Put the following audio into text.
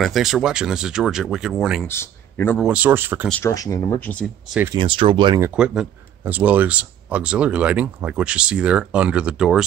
And thanks for watching. This is George at Wicked Warnings, your number one source for construction and emergency safety and strobe lighting equipment, as well as auxiliary lighting, like what you see there under the doors.